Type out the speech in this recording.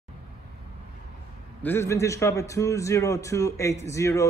This is Vintage Carpet 20280.